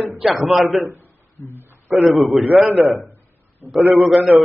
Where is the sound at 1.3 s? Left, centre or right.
Left.